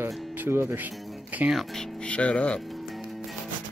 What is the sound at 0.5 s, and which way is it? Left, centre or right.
Speech, right.